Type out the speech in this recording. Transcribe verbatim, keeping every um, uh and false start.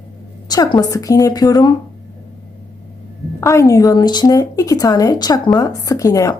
Çakma sık iğne yapıyorum. Aynı yuvanın içine iki tane çakma sık iğne yaptım.